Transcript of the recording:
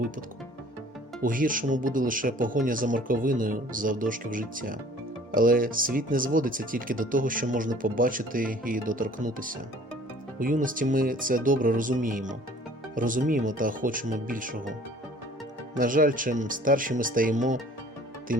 Випадку. У гіршому буде лише погоня за морковиною завдовжки в життя. Але світ не зводиться тільки до того, що можна побачити і доторкнутися. У юності ми це добре розуміємо. Розуміємо та хочемо більшого. На жаль, чим старші ми стаємо, тим